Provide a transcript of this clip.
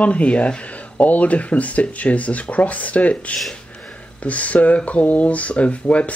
On here, all the different stitches. There's cross stitch, there's circles of web.